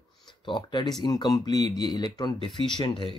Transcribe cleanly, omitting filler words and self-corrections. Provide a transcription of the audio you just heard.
तो octet is incomplete, ये electron deficient है।